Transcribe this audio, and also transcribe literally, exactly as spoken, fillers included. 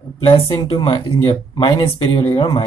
Plus into இங்கே minus பெரிய value.